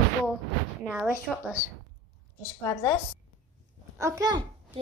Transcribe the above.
4. Now let's drop this. Just grab this. Okay.